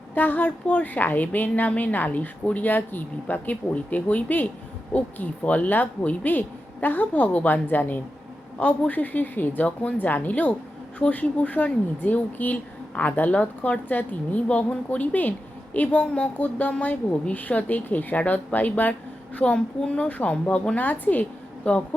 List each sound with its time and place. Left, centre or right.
0.1 s a woman's voice: left
19.4 s a woman's voice: centre